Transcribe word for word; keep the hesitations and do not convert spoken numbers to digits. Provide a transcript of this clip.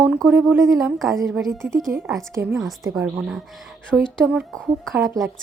Phone করে বলে দিলাম কাজের বাড়ির দিদিকে আজকে আমি আসতে পারবো না, শরীরটা আমার খুব খারাপ লাগছে।